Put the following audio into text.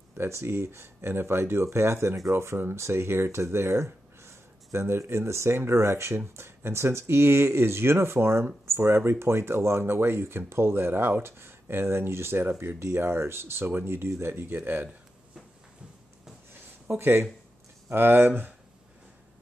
That's E. And if I do a path integral from, say, here to there, then they're in the same direction. And since E is uniform for every point along the way, you can pull that out, and then you just add up your dRs. So when you do that, you get ed. Okay.